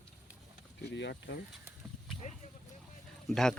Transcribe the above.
Dhaka.